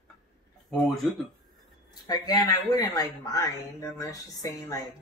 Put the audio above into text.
What would you do? Again, I wouldn't like mind unless she's saying like.